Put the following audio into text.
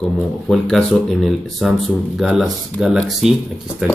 Como fue el caso en el Samsung Galaxy. Aquí está el